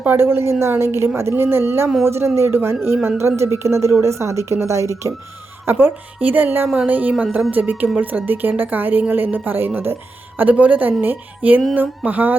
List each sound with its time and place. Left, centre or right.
0.0 s a woman's voice: right
5.6 s a woman's voice: right